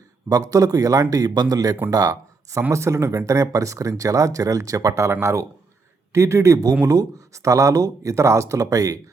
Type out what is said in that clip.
భక్తులకు ఎలాంటి ఇబ్బందులు లేకుండా సమస్యలను వెంటనే పరిష్కరించేలా చర్యలు చేపట్టాలన్నారు. టీటీడీ భూములు, స్థలాలు, ఇతర ఆస్తులపై.